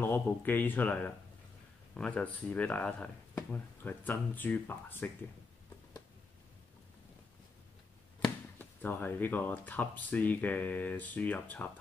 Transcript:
攞部機出嚟啦，咁咧就試俾大家睇。咁咧佢係珍珠白色嘅，就係呢個 Type C 嘅輸入插頭。